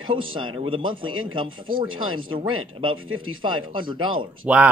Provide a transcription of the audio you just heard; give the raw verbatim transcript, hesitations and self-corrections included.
Co-signer with a monthly income four times the rent, about fifty-five hundred dollars. Wow.